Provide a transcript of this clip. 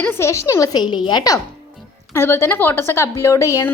അതിന് ശേഷം നിങ്ങൾ സെയിൽ ചെയ്യുക കേട്ടോ. അതുപോലെ തന്നെ ഫോട്ടോസൊക്കെ അപ്ലോഡ് ചെയ്യണം.